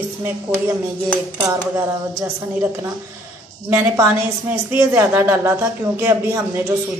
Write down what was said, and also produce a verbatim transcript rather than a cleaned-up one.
इसमें कोई हमें ये एक तार वगैरह जैसा नहीं रखना। मैंने पानी इसमें इसलिए ज़्यादा डाला था क्योंकि अभी हमने जो सूजी।